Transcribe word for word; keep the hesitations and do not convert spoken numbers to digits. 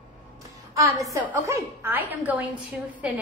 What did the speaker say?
Um, so, okay, I am going to finish.